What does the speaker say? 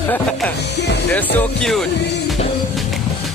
They're so cute.